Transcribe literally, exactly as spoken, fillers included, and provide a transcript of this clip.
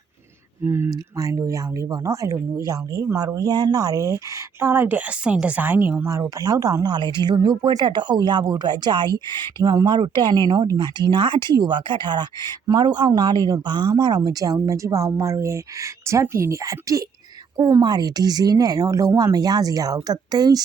อืมမိုင်လိုရောင်လေးပေါ့နော်အဲ့လိုမျိုးအရောင်လေးမတို့ရမ်းလှတယ်လှလိုက်တဲ့အစင်ဒီဇိုင်းတွေမမတို့ဘလောက်တောင်လှလဲဒီလိုမျိုးပွဲတက်တအုပ်ရဖို့အတွက်အကြာကြီးဒီမှာမမတို့တန်နေနော်ဒီမှာဒီနားအထီကိုပါခတ်ထားတာမမတို့အောက်နားလေးတော့ဘာမှတော့မကြံဘူးမကြည့်ပါဘူးမမတို့ရဲ့ဂျက်ပြင်တွေအပြည့်ကိုမတွေဒီဈေးနဲ့နော်လုံးဝမရစီရအောင်တသိန်း။